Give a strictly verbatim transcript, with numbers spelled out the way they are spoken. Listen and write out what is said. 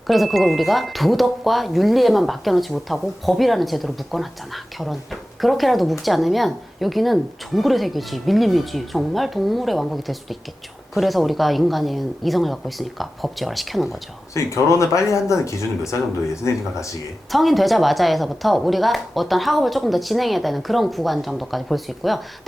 그래서 그걸 우리가 도덕과 윤리에만 맡겨놓지 못하고 법이라는 제도로 묶어놨잖아, 결혼. 그렇게라도 묶지 않으면 여기는 정글의 세계지, 밀림이지, 정말 동물의 왕국이 될 수도 있겠죠. 그래서 우리가 인간은 이성을 갖고 있으니까 법제화를 시켜놓은 거죠. 선생님, 결혼을 빨리 한다는 기준은 몇 살 정도예요? 선생님 생각하시기에? 성인 되자마자에서부터 우리가 어떤 학업을 조금 더 진행해야 되는 그런 구간 정도까지 볼 수 있고요.